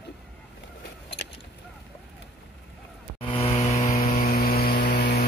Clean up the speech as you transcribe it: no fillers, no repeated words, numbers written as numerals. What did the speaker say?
(no speech)